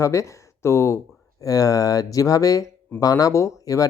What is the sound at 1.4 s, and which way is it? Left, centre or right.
Speech, left.